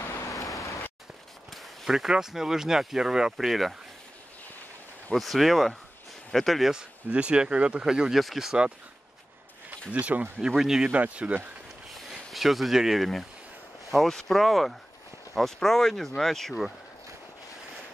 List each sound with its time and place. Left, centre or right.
0.6 s a sound: left
1.5 s speech: centre
5.1 s speech: centre
7.1 s speech: centre
9.8 s speech: right
10.4 s speech: centre
10.9 s speech: right
12.3 s speech: centre